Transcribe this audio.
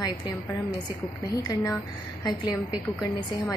High flame पर हमने इसे कुक नहीं करना। हाई फ्लेम पे कुक करने से हमारी।